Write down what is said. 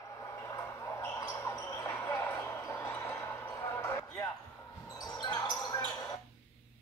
Yeah.